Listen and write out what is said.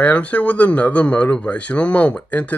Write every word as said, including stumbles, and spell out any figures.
Adams here with another motivational moment. And